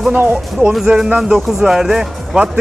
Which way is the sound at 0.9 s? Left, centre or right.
Centre.